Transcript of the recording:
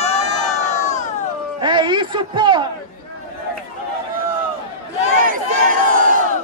É isso, porra!